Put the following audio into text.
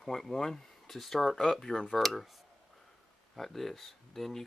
0.1 to start up your inverter like this. Then you